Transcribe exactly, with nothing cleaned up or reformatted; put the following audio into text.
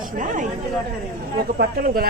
ఒక పక్కన.